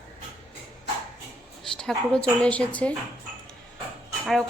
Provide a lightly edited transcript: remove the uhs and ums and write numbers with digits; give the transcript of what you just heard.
ঠাকুরও চলে এসেছে। আর।